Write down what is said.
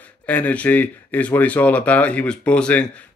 Energy is what he's all about. He was buzzing.